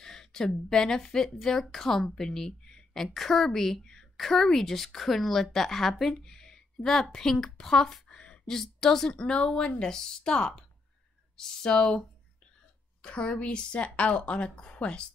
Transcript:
to benefit their company. And Kirby just couldn't let that happen. That pink puff just doesn't know when to stop. So Kirby set out on a quest.